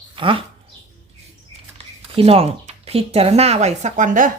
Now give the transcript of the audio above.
อ่ะ พี่น้องพิจารณาไว้สักวันเด้อ